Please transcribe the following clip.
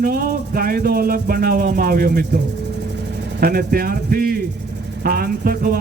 કાયદો અલગ બનાવવામાં આવ્યો મિત્રો, અને ત્યારથી આ આતંકવાદ.